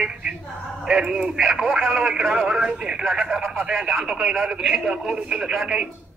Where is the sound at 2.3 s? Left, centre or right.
Centre.